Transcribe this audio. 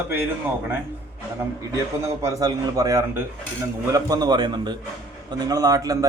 പേര് നോക്കണേ, കാരണം ഇടിയപ്പം എന്നൊക്കെ പല സ്ഥലങ്ങളിൽ പറയാറുണ്ട്, പിന്നെ നൂലപ്പം എന്ന് പറയുന്നുണ്ട്. അപ്പം നിങ്ങളുടെ നാട്ടിലെന്താ?